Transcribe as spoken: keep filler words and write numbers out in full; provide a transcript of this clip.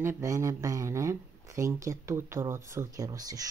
Bene bene bene finché tutto lo zucchero si